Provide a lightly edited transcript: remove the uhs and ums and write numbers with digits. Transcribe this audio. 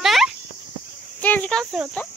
Change कहाँ से होता है?